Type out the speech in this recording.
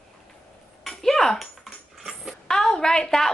Yeah. All right, that